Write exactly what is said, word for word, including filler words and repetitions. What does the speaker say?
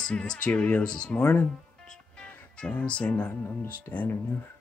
Some Cheerios this morning. So I don't say nothing. I'm just standing there.